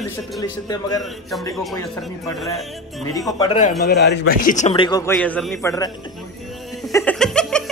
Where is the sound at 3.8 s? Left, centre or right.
Left; by 5.9 s centre.